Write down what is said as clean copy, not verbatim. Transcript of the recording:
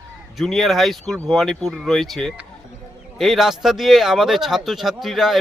Junior high school Bhabanipur রয়েছে। এই রাস্তা দিয়ে আমাদের ছাত্রছাত্রীরা।